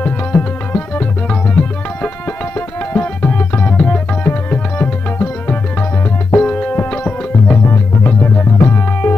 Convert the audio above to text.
(no speech)